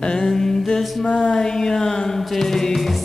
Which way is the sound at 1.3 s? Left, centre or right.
Centre.